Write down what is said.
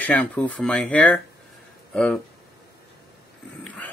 Shampoo for my hair.